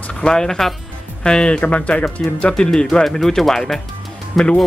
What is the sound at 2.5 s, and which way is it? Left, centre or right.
Speech, centre.